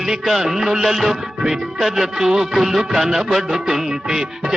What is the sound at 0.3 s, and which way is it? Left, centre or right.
Music, centre.